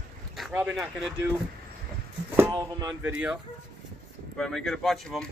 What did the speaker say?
Probably not going to do all of them on video, but I'm going to get a bunch of them.